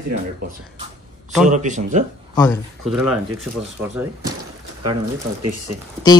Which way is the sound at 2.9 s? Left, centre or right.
Centre.